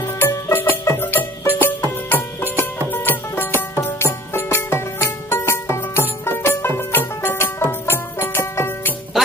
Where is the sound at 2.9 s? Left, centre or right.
Left.